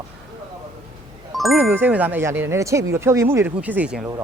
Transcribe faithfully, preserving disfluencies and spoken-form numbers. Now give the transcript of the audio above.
အခုလိုမျိုးစိတ်ဝင်စားမယ့်အရာလေးတွေနည်းနည်းချိတ်ပြီးတော့ဖျော်ဖြေမှုတွေတစ်ခုဖြစ်စေချင်လို့တော့။